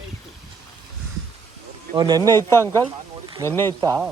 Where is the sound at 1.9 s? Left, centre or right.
Centre.